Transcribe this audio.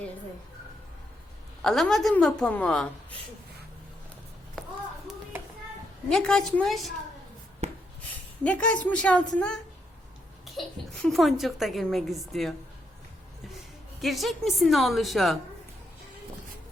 Alamadın mı pamuğu? Ne kaçmış? Ne kaçmış altına? Boncuk da girmek istiyor. Girecek misin oğluşum?